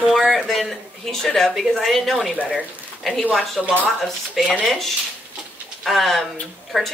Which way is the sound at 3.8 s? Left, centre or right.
Centre.